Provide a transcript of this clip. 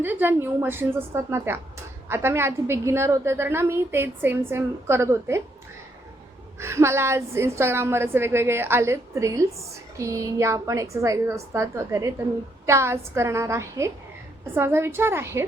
म्हणजे ज्या new machines असतात ना त्या. आता मी आधी बिगिनर होते तर ना मी तेच सेम सेम करत होते. मला आज इंस्टाग्रामवर असे वेगवेगळे आलेत रील्स की या पण एक्सरसाइजेस असतात वगैरे, तर मी त्या आज करणार आहे असा माझा विचार आहे.